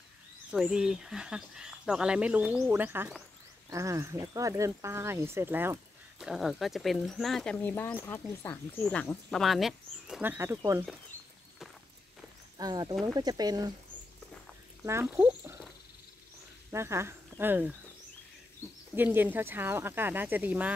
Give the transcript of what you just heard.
สวยดี ดอกอะไรไม่รู้นะคะ แล้วก็เดินไปเสร็จแล้ว ก็จะเป็นน่าจะมีบ้านพักมี3-4หลังประมาณเนี้ยนะคะ ทุกคน ตรงนู้นก็จะเป็น น้ำพุ นะคะ เย็นๆเช้าๆอากาศน่าจะดีมาก